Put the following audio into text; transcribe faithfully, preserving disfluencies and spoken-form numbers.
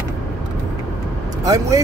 I'm way